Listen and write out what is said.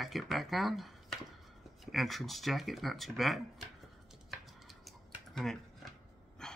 Jacket back on. The entrance jacket, not too bad. And it